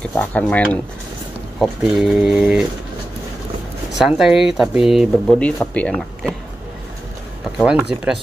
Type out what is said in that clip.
Kita akan main kopi santai tapi berbodi tapi enak ya. Pakai One Zpresso.